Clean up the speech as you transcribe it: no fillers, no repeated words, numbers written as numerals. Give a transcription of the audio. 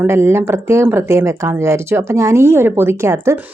അതുകൊണ്ട് എല്ലാം പ്രത്യേകം പ്രത്യേകം വെക്കാമെന്ന് വിചാരിച്ചു. അപ്പോൾ ഞാൻ ഈ ഒരു പൊതിക്കകത്ത്